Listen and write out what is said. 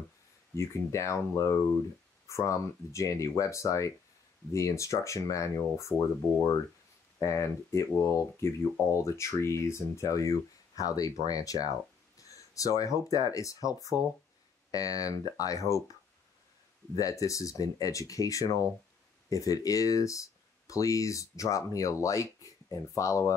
You can download from the Jandy website the instruction manual for the board, and it will give you all the trees and tell you how they branch out. So I hope that is helpful, and I hope that this has been educational. If it is, please drop me a like and follow